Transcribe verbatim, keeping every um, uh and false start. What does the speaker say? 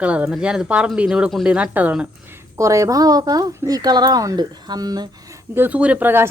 Colour. എന്നിട്ട് ഞാനത് പറമ്പിൽ നിന്ന് ഇവിടെ കൊണ്ടുപോയി നട്ടതാണ്. കുറേ ഭാഗമൊക്കെ ഈ കളറാവുന്നുണ്ട്. അന്ന് എനിക്ക് സൂര്യപ്രകാശം.